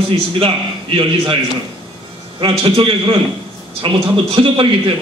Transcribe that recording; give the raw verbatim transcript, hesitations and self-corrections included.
수 있습니다. 이 열린 사회에서는. 그러나 저쪽에서는 잘못하면 터져버리기 때문에.